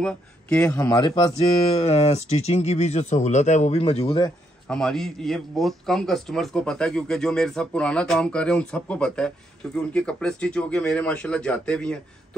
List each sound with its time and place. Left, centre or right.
0.0 s speech: centre
4.6 s speech: centre